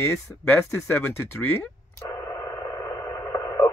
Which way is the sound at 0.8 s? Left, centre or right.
Left.